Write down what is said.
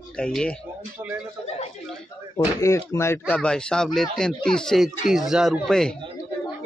ये। और एक नाइट का भाई साहब लेते हैं 30 से 31 हजार रुपये।